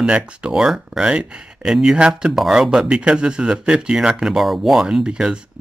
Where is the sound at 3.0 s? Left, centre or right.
Centre.